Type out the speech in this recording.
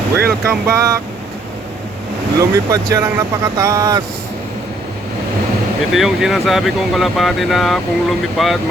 Welcome back! Lumipad siya ng napakataas. Ito yung sinasabi kong kalapati na kung lumipad,